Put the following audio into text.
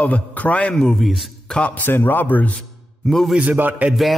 Crime movies, cops and robbers, movies about advanced.